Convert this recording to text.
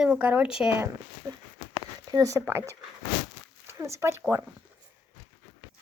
Будемо, короче, насипати. Насипати корм.